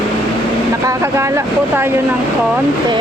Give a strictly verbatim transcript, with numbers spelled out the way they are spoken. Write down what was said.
Nakakagala po tayo ng konti.